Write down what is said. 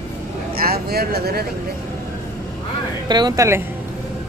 Ah, muy habladora de inglés. Pregúntale.